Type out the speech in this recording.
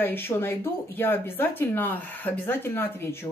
Еще найду, я обязательно, обязательно отвечу.